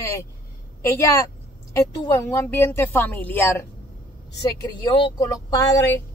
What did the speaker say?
Ella estuvo en un ambiente familiar, se crió con los padres.